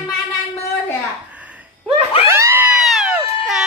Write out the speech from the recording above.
มานานมือเถอะ